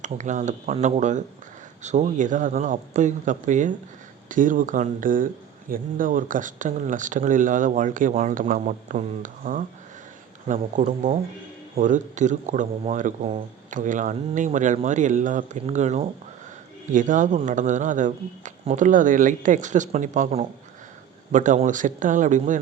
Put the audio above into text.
ஓகேங்களா? அதை பண்ணக்கூடாது. ஸோ எதாக இருந்தாலும் அப்போதைக்கு அப்போயே தீர்வு கண்டு எந்த ஒரு கஷ்டங்கள் நஷ்டங்கள் இல்லாத வாழ்க்கையை வாழ்ந்தோம்னா மட்டும்தான் நம்ம குடும்பம் ஒரு திருக்குடும்பமாக இருக்கும். ஓகேங்களா? அன்னை மரியாள் மாதிரி எல்லா பெண்களும் ஏதாவது ஒன்று நடந்ததுன்னா அதை முதல்ல அதை லைட்டாக எக்ஸ்ப்ரெஸ் பண்ணி பார்க்கணும். பட் அவங்களுக்கு செட் ஆகலை அப்படிங்கும்போது.